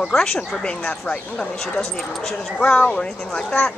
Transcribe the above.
Aggression for being that frightened. I mean, she doesn't growl or anything like that.